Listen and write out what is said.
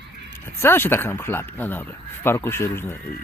A co się tak tam chlapie? No dobra, w parku się różne.